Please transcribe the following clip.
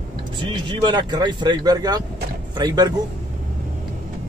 Přijíždíme na kraj Freibergu.